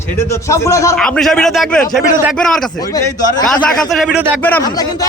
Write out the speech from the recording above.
সবগুলো ধরবো। আপনি সেই ভিডিও দেখবেন, সেই ভিডিও দেখবেন আমার কাছে। গাঁজা খাচ্ছে, সেই ভিডিও দেখবেন আপনি। আমরা কিন্তু।